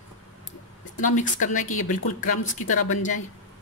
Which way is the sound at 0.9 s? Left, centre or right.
Left.